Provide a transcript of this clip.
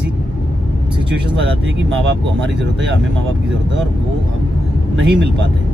Situation आ जाती है कि माँ बाप को हमारी ज़रूरत है या हमें माँ बाप की ज़रूरत है और वो हम नहीं मिल पाते।